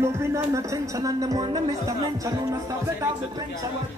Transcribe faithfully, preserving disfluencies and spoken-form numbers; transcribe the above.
Loving and attention and them want them Mister Mention, who not stop get off the pension.